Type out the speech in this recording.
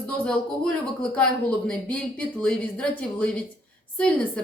Дози алкоголю викликає головний біль, пітливість, дратівливість, сильне